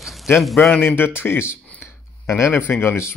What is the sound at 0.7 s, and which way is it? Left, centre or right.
Speech, left.